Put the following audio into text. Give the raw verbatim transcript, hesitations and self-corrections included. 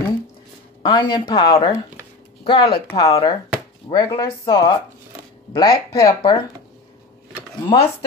Onion powder, garlic powder, regular salt, black pepper, mustard.